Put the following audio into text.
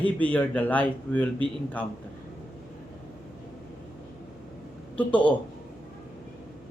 Heavier the life we will be encounter. Totoo.